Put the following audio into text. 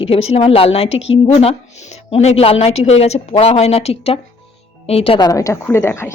ভেবেছিলাম আর লাল নাইটি কিনবো না, অনেক লাল নাইটি হয়ে গেছে, পরা হয় না ঠিকঠাক। এইটা দাঁড়াও, এটা খুলে দেখাই।